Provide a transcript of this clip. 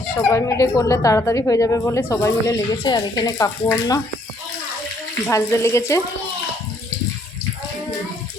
সবাই মিলে করলে তাড়াতাড়ি হয়ে যাবে বলে সবাই মিলে লেগেছে। আর এখানে কাকু আমরা ভাজতে লেগেছে।